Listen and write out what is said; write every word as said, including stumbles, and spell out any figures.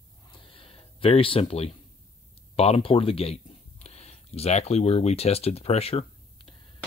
Very simply, bottom port of the gate, exactly where we tested the pressure.